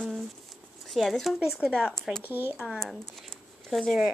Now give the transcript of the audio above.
So yeah, this one's basically about Frankie, because they're